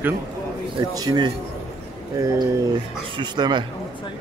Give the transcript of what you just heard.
Bakın, çini süsleme.